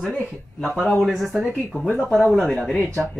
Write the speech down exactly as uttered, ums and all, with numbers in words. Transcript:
El eje. La parábola es esta de aquí. Como es la parábola de la derecha,